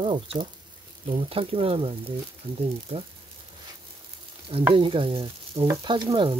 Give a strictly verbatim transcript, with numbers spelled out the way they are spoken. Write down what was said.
상관없죠. 너무 타기만 하면 안, 돼, 안 되니까. 안 되니까 아니야. 너무 타지만.